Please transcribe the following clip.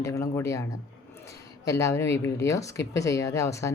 കൂടിയാണ്. എല്ലാവരും ഈ വീഡിയോ സ്കിപ്പ് ചെയ്യാതെ അവസാനം.